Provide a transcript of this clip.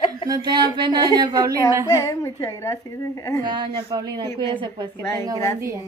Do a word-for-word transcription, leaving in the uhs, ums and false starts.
No tenga pena, doña Paulina. Ah, pues, muchas gracias. Doña Paulina, cuídese pues, que tenga buen día.